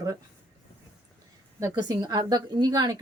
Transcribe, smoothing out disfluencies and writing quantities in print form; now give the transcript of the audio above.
ഇതൊക്കെ അതൊക്കെ ഇനി.